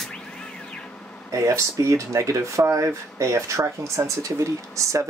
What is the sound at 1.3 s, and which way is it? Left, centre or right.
Speech, right.